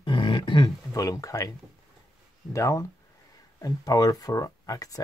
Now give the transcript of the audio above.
Volume key down and power for accept.